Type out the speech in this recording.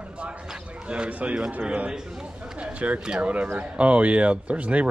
Yeah, we saw you enter Cherokee or whatever. Oh yeah, there's neighborhoods.